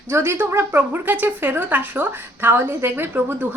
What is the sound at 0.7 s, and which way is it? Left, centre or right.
A woman's voice, right.